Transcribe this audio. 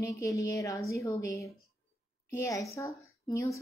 के लिए राज़ी हो गए। ये ऐसा न्यू।